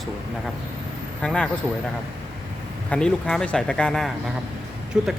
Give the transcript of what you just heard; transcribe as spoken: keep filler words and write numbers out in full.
สวยนะครับ ข้างหน้าก็สวยนะครับ คันนี้ลูกค้าไม่ใส่ตะกร้าหน้านะครับ ชุดตะ